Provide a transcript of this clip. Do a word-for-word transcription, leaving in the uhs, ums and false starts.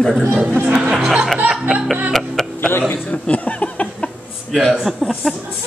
Record puppies. You like pizza? Yes.